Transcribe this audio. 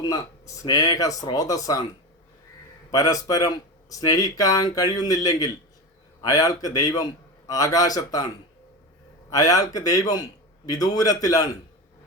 സ്നേഹ സ്രോതസ്സാണ്. പരസ്പരം സ്നേഹിക്കാൻ കഴിയുന്നില്ലെങ്കിൽ അയാൾക്ക് ദൈവം ആകാശത്താണ്, അയാൾക്ക് ദൈവം വിദൂരത്തിലാണ്.